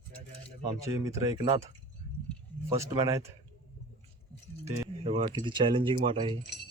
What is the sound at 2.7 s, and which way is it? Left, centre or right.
Speech, centre.